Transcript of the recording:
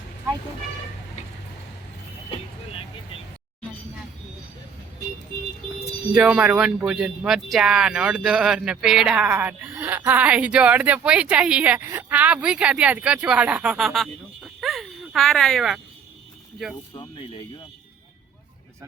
જો અમારું વન ભોજન, મરચા ને હળદર ને પેડા ને. હા, ઈ જો અડધે પૈસા હે. હા, ભૂખા થયા જ કછવાડા હારા એવા જો. ભૂખ તો અમને લઈ ગયો.